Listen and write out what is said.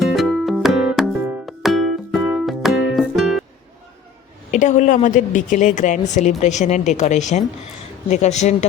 এটা হলো আমাদের বিকেলে গ্র্যান্ড সেলিব্রেশনের ডেকোরেশনটা।